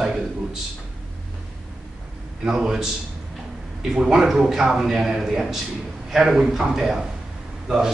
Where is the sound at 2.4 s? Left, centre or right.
Centre.